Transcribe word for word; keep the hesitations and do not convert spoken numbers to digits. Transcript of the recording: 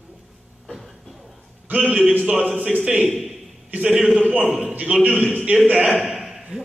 Good living starts at sixteen. He said, here's the formula. If you're gonna do this, if that.